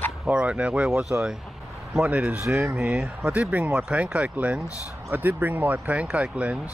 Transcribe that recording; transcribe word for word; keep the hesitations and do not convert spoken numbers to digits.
All right, now where was I? Might need a zoom here. I did bring my pancake lens. I did bring my pancake lens.